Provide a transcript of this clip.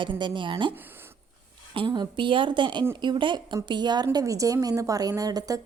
തന്നെയാണ്. PR ഇവിടെ PRന്റെ വിജയം എന്ന് പറയുന്നിടത്ത്.